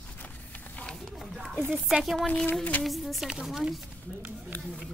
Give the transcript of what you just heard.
Is the second one you use the second one?